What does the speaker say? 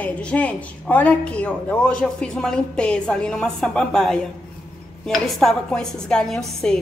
Gente, olha aqui, olha. Hoje eu fiz uma limpeza ali numa samambaia. E ela estava com esses galinhos secos.